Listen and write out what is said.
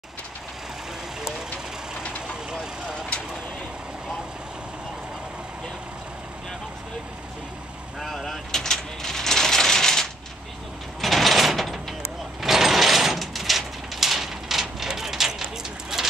Yeah, Yeah. You know, Honk Stevens, you see him? No, I don't. Yeah. He's looking for Yeah, right. You know Ken Timber and Gold.